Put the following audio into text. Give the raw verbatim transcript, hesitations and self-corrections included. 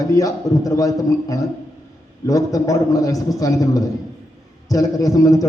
വലിയ ഒരു ഉത്തരവാദിത്തം ആണ് ലോകത്തെമ്പാടുമുള്ള ലയൺസ് പ്രസ്ഥാനത്തിനുള്ളത്. ചേലക്കരയെ സംബന്ധിച്ചിടത്തോളം.